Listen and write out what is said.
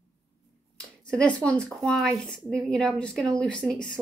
So this one's quite, you know, I'm just going to loosen it